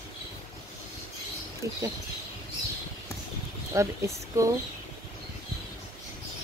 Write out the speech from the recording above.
ठीक है, अब इसको।